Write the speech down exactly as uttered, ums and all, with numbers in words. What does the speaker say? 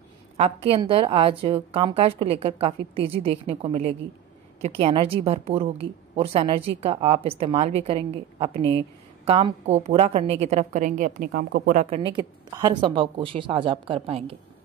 आपके अंदर आज कामकाज को लेकर काफ़ी तेजी देखने को मिलेगी, क्योंकि एनर्जी भरपूर होगी और उस एनर्जी का आप इस्तेमाल भी करेंगे, अपने काम को पूरा करने की तरफ करेंगे, अपने काम को पूरा करने की हर संभव कोशिश आज आप कर पाएंगे।